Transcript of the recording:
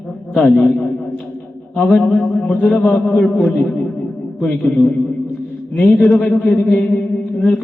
താലി. അവൻ മൃദുല വാക്കുകൾ പൊഴിക്കുന്നു. നീരുറവയ്ക്കരികെ.